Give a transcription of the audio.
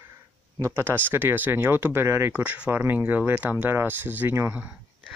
Nu, pat tās skatījos vienu youtuberi arī, kurš farming lietām darās ziņo.